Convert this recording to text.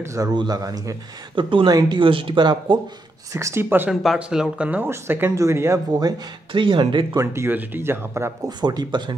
ज़रूर लगानी है। तो 290 USDT पर आपको 60% part sell out करना है और सेकंड जो एरिया है वो है 320 USDT, जहां पर आपको 40%